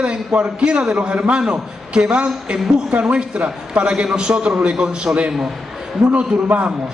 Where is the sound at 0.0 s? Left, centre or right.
Centre.